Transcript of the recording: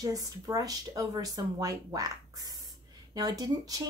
Just brushed over some white wax. Now it didn't change.